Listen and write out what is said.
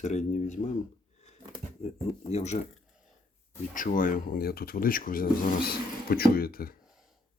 Середній візьмемо. Ну, я вже відчуваю, вон я тут водичку взяв, зараз почуєте.